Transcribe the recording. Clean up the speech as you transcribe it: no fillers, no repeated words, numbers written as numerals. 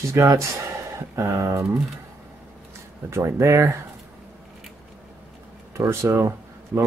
She's got a joint there, torso, lower.